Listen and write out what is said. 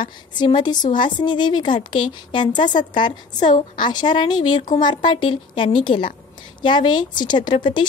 श्रीमती सुहासिनी देवी घाटके यांचा सत्कार सौ आशाराणी वीरकुमार पाटील यांनी केला. यावेळी श्री छत्रपती.